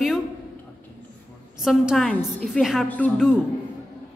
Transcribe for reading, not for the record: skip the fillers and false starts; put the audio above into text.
You? Sometimes if you have to do.